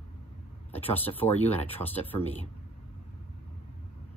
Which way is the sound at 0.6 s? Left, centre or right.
Centre.